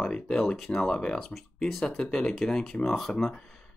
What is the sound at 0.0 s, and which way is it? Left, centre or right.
Speech, centre.